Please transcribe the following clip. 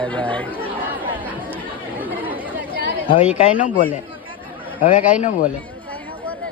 By. હવે એ કાંઈ ન બોલે, હવે કાંઈ ન બોલે.